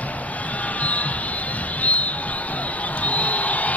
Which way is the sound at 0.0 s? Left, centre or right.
Left.